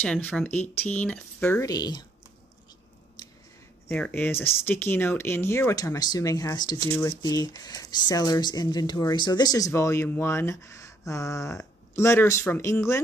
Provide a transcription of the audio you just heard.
From 1830. There is a sticky note in here, which I'm assuming has to do with the seller's inventory. So this is volume 1, Letters from England.